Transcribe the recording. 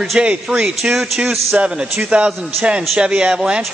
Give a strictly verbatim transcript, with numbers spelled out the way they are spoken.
J three two two seven, a two thousand ten Chevy Avalanche.